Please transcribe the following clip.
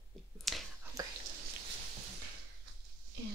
Okay.